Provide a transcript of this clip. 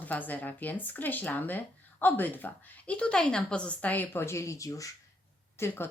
Dwa zera, więc skreślamy obydwa. I tutaj nam pozostaje podzielić już tylko.